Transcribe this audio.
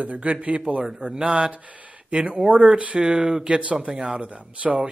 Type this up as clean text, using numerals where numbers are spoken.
They're good people or not, in order to get something out of them. So